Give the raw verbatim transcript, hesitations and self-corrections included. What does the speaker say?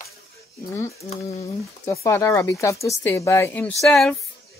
Mm-mm. So Father Rabbit have to stay by himself.